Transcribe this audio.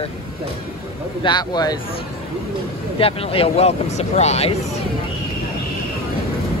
That was definitely a welcome surprise.